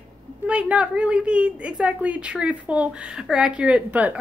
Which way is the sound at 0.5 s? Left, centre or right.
Right.